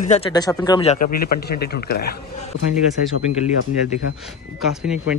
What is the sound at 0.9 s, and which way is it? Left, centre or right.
Speech, left.